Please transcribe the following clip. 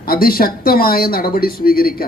അതിശക്തമായ നടപടി സ്വീകരിക്കാൻ.